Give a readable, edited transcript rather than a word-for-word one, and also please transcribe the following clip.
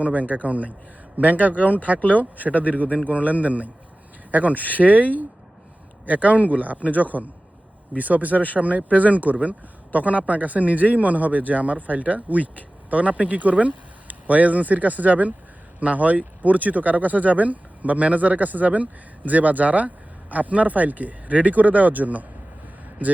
কোনো bank account নেই। Bank account থাকলেও সেটা দীর্ঘদিন কোনো লেনদেন নেই। এখন সেই অ্যাকাউন্টগুলো আপনি যখন ভিসা অফিসারের সামনে প্রেজেন্ট করবেন, তখন আপনার কাছে নিজেই মনে হবে যে আমার ফাইলটা উইক। তখন আপনি কি করবেন? হয় এজেন্সির কাছে যাবেন, না হয় পরিচিত কারো কাছে যাবেন বা ম্যানেজারের কাছে যাবেন, যে বা যারা আপনার ফাইলকে রেডি করে দেওয়ার জন্য যে।